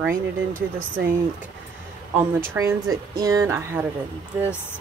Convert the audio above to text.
Drain it into the sink. On the transit in, I had it in this